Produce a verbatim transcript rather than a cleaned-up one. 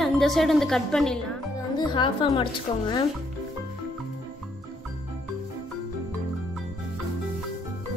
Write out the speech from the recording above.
அந்த சைடு வந்து கட் பண்ணிடலாம். அதை வந்து ஹாஃபாக மடிச்சுக்கோங்க.